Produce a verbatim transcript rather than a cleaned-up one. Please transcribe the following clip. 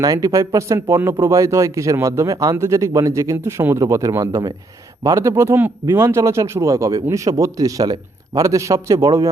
Ninety five percent পণ্য প্রবাহিত হয় কিসের মাধ্যমে? আন্তর্জাতিক বাণিজ্যে কিন্তু সমুদ্রপথের মাধ্যমে। ভারতে প্রথম বিমান চলাচল শুরু হয় কবে? উনিশশো বত্রিশ সালে। ভারতের সবচেয়ে বড় বিমান।